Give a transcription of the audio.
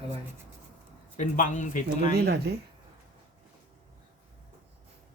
อะไร เป็นบังผิด ไหนดู ตรงไหน นี่หน่อยสิ